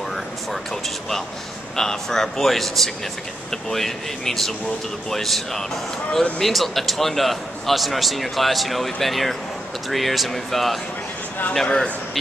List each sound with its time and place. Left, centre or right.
1.8 s a man's voice: centre
11.6 s a man's voice: centre